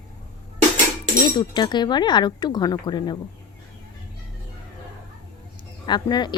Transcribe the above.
দিয়ে দুধটাকে এবারে আরও একটু ঘন করে নেব। আপনারা।